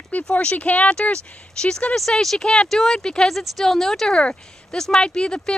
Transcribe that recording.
Before she canters, she's going to say she can't do it because it's still new to her. This might be the